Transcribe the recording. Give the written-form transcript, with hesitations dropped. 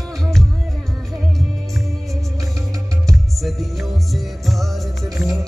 हमारा है। सदियों से भारत।